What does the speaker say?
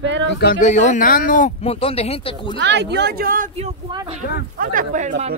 En cambio yo, nano, un montón de gente culita. Ay, Dios, yo, Dios guarda. ¿Dónde pues, hermano?